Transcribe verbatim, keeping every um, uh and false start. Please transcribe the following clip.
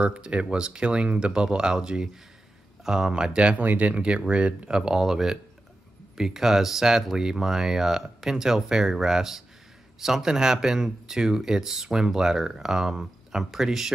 It was killing the bubble algae. Um, I definitely didn't get rid of all of it because sadly my uh, pintail fairy wrasse, something happened to its swim bladder. Um, I'm pretty sure.